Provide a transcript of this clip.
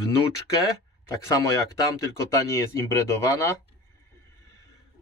Wnuczkę, tak samo jak tam, tylko ta nie jest imbredowana.